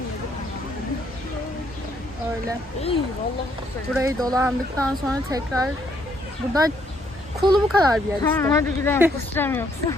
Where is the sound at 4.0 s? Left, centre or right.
Centre.